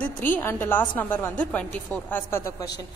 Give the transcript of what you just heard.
3 and last number வந்து 24 as per the question.